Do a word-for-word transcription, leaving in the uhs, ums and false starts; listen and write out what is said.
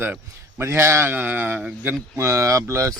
म्हणजे ह्या अं, गण अं, आपलं.